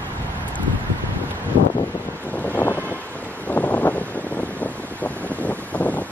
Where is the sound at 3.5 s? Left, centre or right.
Left.